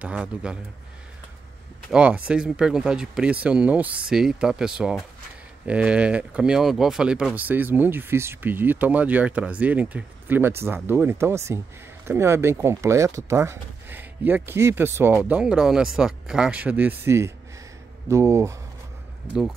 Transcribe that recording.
Galera. Ó, vocês me perguntaram de preço, eu não sei, tá, pessoal? Caminhão, igual eu falei pra vocês, muito difícil de pedir. Tomada de ar traseiro, climatizador. Então, assim, o caminhão é bem completo, tá? E aqui, pessoal, dá um grau nessa caixa desse do